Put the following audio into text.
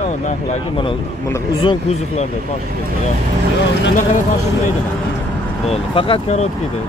Narxlarga mana bunaqa uzun kuzovlarda toshib ketsa, yo'q. Bunaqada toshilmaydimi? Bo'ldi. Faqat короткий da.